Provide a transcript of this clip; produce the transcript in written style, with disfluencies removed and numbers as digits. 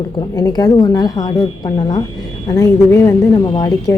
கொடுக்குறோம். என்றைக்காவது ஒரு நாள் ஹார்ட் ஒர்க் பண்ணலாம். ஆனால் இதுவே வந்து நம்ம வாடிக்கையாக.